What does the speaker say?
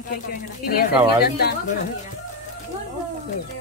Aquí bien cerquita está.